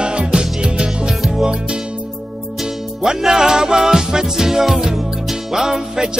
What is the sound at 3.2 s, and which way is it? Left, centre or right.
Music, centre.